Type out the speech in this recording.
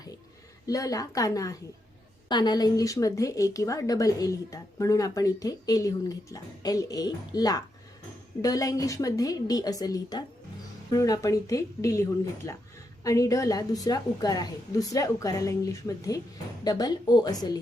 आहे. ल ला काना आहे. कानाला इंग्लिशमध्ये ए किंवा डबल ए लिहितात, म्हणून आपण इथे ए लिहून घेतला. LA ला. ड ला इंग्लिशमध्ये डी असं लिहितात, म्हणून आपण इथे डी लिहून घेतला. आणि ड ला दुसरा उकार आहे. दुसऱ्या उकाराला इंग्लिशमध्ये डबल ओ असं लिहितात.